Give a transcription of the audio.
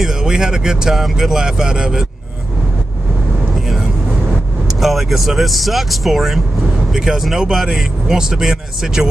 Though we had a good time, good laugh out of it. You know, all that good stuff. It sucks for him because nobody wants to be in that situation.